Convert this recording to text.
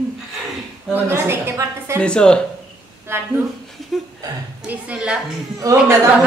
বন্ধুরা দেখতে পারতেছেন লাড্ডু। বিসমিল্লাহ। ও ম্যাডাম।